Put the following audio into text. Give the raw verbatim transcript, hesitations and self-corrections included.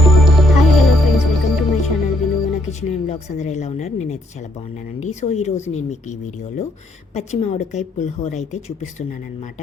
Hi hello friends, welcome to my channel Vinuvana kitchen and blogs. అందరూ ఎలా ఉన్నారు? నేనైతే చాలా బాగున్నానండి. సో ఈరోజు నేను మీకు ఈ వీడియోలో పచ్చి మామిడికాయ పులిహోర అయితే చూపిస్తున్నాను అనమాట.